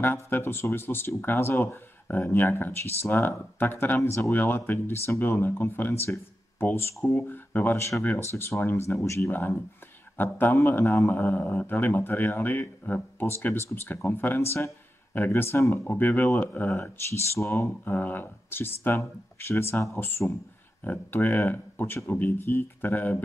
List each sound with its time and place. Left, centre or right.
0.0 s speech: left
8.2 s speech: left
9.0 s speech: left
10.1 s speech: left
17.1 s speech: left
17.8 s speech: left
20.8 s speech: left